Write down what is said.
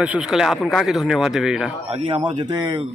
ମେହସୁସ କଲେ, ଆପଣ କାହାକେ ଧନ୍ୟବାଦ ଦେବେ ଏଇଟା? ଆଜି ଆମର ଯେତେ।